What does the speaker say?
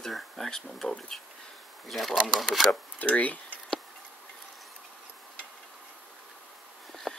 Their maximum voltage. For example, I'm going to hook up 3.